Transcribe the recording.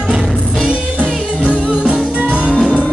See me through the night.